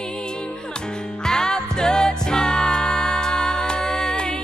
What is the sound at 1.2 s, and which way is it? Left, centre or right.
Music, centre.